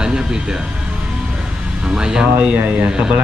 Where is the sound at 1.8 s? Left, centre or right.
Right.